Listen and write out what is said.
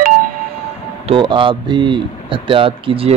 तो आप भी एहतियात कीजिए।